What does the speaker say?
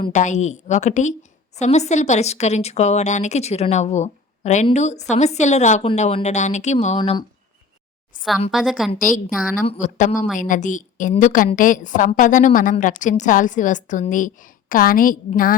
ఉంటాయి. 1. సమస్యలు పరిష్కరించుకోవడానికి చిరునవ్వు. 2. సమస్యలు రాకుండా ఉండడానికి మౌనం. సంపద కంటే జ్ఞానం ఉత్తమమైనది. ఎందుకంటే సంపదను మనం రక్షించాల్సి వస్తుంది, కానీ జ్ఞానం.